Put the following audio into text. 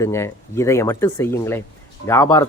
இதையை மட்டும் செய்யுங்களேன். வியாபார.